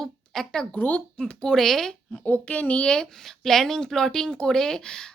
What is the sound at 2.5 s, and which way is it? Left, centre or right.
Speech, left.